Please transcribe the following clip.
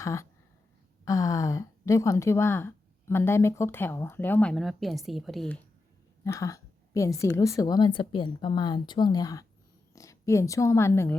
คะ ด้วยความที่ว่ามันได้ไม่ครบแถวแล้วไหมมันมาเปลี่ยนสีพอดี นะคะ เปลี่ยนสีรู้สึกว่ามันจะเปลี่ยนประมาณช่วงนี้ค่ะ เปลี่ยนช่วงประมาณหนึ่ง